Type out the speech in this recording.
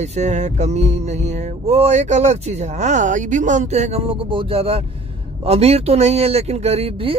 ऐसे हैं, कमी नहीं है, वो एक अलग चीज़ है। हाँ, ये भी मानते हैं कि हम लोग को बहुत ज़्यादा अमीर तो नहीं है, लेकिन गरीब भी।